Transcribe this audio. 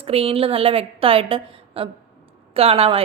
സ്ക്രീനിൽ നല്ല വ്യക്തമായിട്ട് കാണാമായിരുന്നു.